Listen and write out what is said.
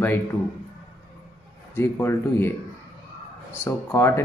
By 2 is equal to a. So cot.